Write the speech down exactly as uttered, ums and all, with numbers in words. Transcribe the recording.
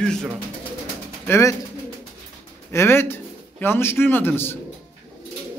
Yüz lira. Evet. Evet. Yanlış duymadınız.